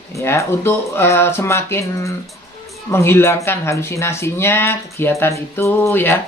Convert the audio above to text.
Ya, untuk semakin menghilangkan halusinasinya kegiatan itu ya.